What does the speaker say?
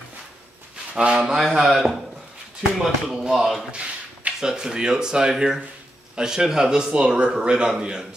I had too much of the log set to the outside here. I should have this little ripper right on the end.